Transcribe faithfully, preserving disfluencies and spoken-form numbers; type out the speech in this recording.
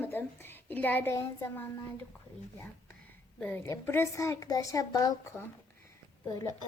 İlerleyen zamanlarda koyacağım. Böyle. Burası arkadaşlar balkon. Böyle.